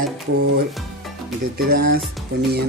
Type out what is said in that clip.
Por detrás poniendo.